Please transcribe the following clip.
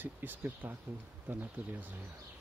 Esse espetáculo da natureza aí.